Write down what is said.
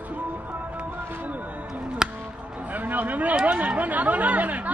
Never know, never know. Run that, run that, run that, run that.